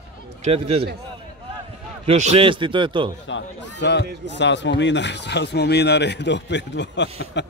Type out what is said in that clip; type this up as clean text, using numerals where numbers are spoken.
4-4. Još 6 i to je to. Sad smo mi na redu opet 2.